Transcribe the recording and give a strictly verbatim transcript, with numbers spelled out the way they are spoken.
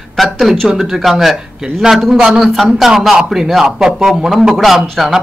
தத்தளிச்சு வந்துட்டு இருக்காங்க. எல்லாத்துக்கும் காரணம் சந்தானம் தான் அப்படின்னு அப்பப்போ முனம்ப கூட ஆரம்பிச்சிட்டாங்கன்னா.